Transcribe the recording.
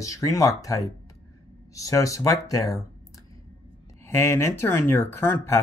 Screen lock type. So select there and enter in your current password.